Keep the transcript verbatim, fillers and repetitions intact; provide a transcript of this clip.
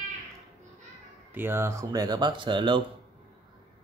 Thì không để các bác chờ lâu.